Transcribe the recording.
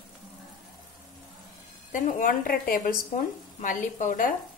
தென் 1.5 table spoon மல்லி powder.